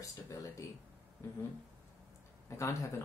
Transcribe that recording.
Stability. I can't have an